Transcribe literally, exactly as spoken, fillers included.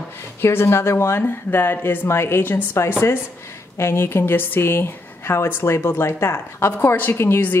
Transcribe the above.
Here's another one that is my Asian spices, and you can just see how it's labeled like that. Of course, you can use these.